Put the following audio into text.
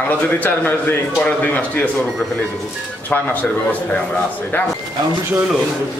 আমরা যদি 4 মাস দিই, পরের 2 মাস টিএসওর উপরে ফেলে দেবো, 6 মাসের ব্যবস্থায় আমরা আছি। এটা এমন বিষয় হলো।